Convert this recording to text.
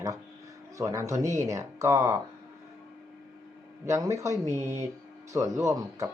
เนาะ ส่วนอันโทนี่เนี่ยก็ ยังไม่ค่อยมีส่วนร่วมกับ